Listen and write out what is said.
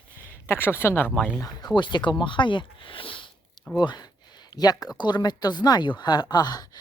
Так що все нормально. Хвостиком махає. Бо як кормять, то знаю, а